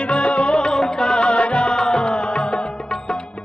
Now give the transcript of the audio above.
Omkara.